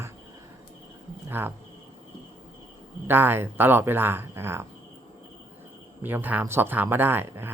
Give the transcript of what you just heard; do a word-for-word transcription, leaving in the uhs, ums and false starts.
นะครับ ได้ตลอดเวลานะครับ มีคำถามสอบถามมาได้นะครับ